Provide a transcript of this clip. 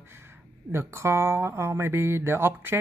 the car or maybe the object.